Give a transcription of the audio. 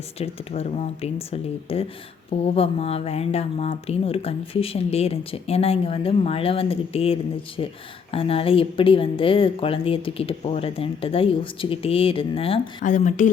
Rest எடுத்துகிட்டு வருவோம் அப்படின்னு சொல்லிட்டு போவோமா வேண்டாமா அப்படின்னு ஒரு கன்ஃபியூஷன்லேயே இருந்துச்சு. ஏன்னா இங்கே வந்து மழை வந்துக்கிட்டே இருந்துச்சு. அதனால் எப்படி வந்து குழந்தைய தூக்கிட்டு போகிறதுன்ட்டு தான் யோசிச்சுக்கிட்டே இருந்தேன். அது மட்டும்.